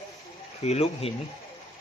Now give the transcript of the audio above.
คือลูกหิน